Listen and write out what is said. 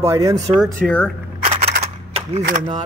Carbide inserts here. These are not